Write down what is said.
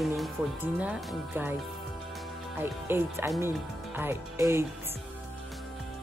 For dinner, and guys, I ate. I mean, I ate.